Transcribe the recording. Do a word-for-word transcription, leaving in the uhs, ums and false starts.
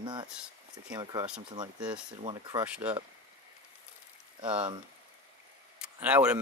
Nuts if they came across something like this. They'd want to crush it up. Um, and I would